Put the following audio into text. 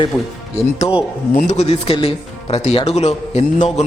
రేపు ఎంతో ముందుకు తీసుకెళ్ళి ప్రతి అడుగులో ఎన్నో.